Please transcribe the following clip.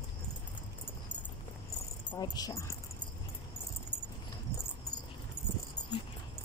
Park siya.